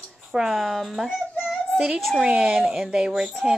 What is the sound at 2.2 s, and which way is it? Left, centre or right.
Speech, centre.